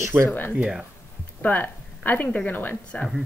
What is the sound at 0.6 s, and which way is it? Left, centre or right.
Speech, centre.